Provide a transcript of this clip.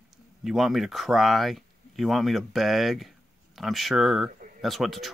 You want me to cry? You want me to beg? I'm sure that's what the